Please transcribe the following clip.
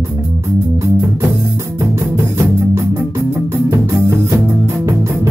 (no speech)